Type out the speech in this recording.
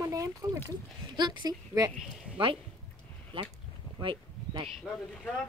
My damn color too. Look, see? Red, white, black, white, black.